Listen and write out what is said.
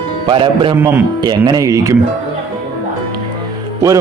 പരബ്രഹ്മം എങ്ങനെയിരിക്കും? ഒരു